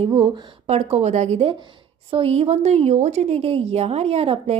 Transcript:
ನೀವು ಪಡ್ಕೋಬೋದಾಗಿದೆ. ಸೊ ಈ ಒಂದು ಯೋಜನೆಗೆ ಯಾರ್ಯಾರು ಅಪ್ಲೈ